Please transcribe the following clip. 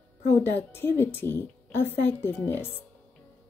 Productivity, effectiveness.